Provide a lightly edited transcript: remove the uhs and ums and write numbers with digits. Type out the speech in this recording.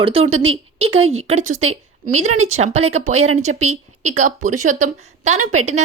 కొడుతూ ఉంటుంది. ఇక ఇక్కడ చూస్తే మిథునని చంపలేకపోయారని చెప్పి ఇక పురుషోత్తం తను పెట్టిన.